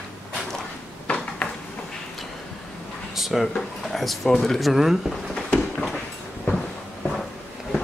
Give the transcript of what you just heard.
So as for the living room,